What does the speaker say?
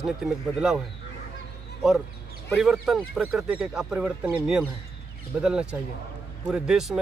राजनीति में एक बदलाव है और परिवर्तन प्रकृति का एक अपरिवर्तनीय नियम है, बदलना चाहिए। पूरे देश में।